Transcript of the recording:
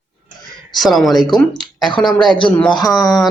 আসসালামু আলাইকুম। এখন আমরা একজন মহান